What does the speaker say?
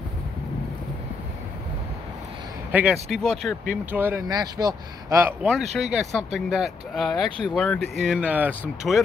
Hey guys, Steve Welch here, Beaman Toyota in Nashville. Wanted to show you guys something that I actually learned in some Toyota